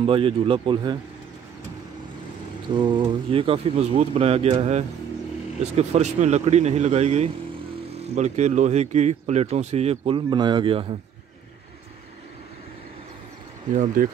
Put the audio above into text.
लंबा ये झूला पुल है, तो ये काफ़ी मजबूत बनाया गया है। इसके फ़र्श में लकड़ी नहीं लगाई गई, बल्कि लोहे की प्लेटों से ये पुल बनाया गया है। ये आप देख।